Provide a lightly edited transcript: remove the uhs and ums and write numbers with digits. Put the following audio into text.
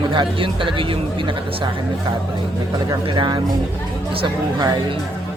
Lahat, yun talaga yung pinakata sa akin ng tatay, na talagang kailangan mong isabuhay.